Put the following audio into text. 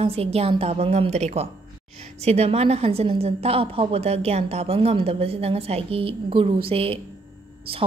ꯑꯉꯥꯡꯁꯦ ꯒ꯭ꯌꯥꯟ ꯇꯥꯕ ꯉꯝꯗ꯭ꯔꯦꯀꯣ꯫ ꯁꯤꯗ ꯃꯥꯅ ꯍꯟꯖꯟ ꯍꯟꯖꯟ ꯇꯥꯛꯑ ꯐꯥꯎꯕꯗ ꯒ꯭ꯌꯥꯟ ꯇꯥꯕ ꯉꯝꯗꯕꯁꯤꯗ ꯉꯁꯥꯏꯒꯤ ꯒꯨꯔꯨꯁꯦ꯫